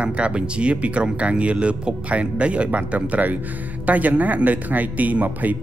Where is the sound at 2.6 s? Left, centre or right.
Right.